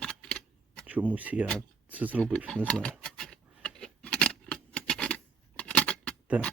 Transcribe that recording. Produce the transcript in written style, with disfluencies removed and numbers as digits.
Чомусь я це зробив, не знаю. Так.